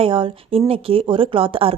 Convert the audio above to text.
All, இன்னைக்கு ஒரு cloth.